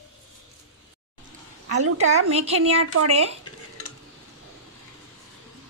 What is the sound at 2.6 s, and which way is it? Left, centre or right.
Speech, right.